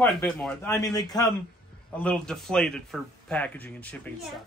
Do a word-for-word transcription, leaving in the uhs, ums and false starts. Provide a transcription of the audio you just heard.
Quite a bit more. I mean, they come a little deflated for packaging and shipping and Yeah. stuff.